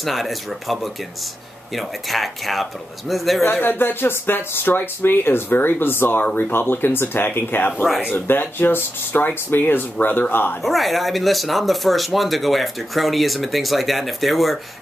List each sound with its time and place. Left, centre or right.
0.0 s speech: centre
3.6 s speech: left
10.6 s speech: centre